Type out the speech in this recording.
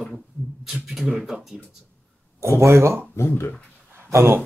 10匹ぐらいガッているんですよ。小バエが？なんで？